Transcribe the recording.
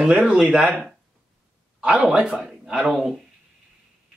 Literally that, I don't like fighting. I don't.